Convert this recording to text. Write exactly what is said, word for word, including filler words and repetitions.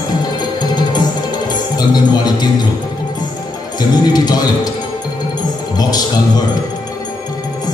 Anganwadi কেন্দ্র, community toilet, box culvert.